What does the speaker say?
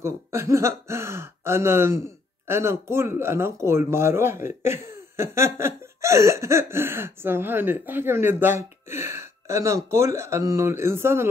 أنا نقول مع روحي، سامحوني حكمني الضحك. أنا نقول انه الإنسان.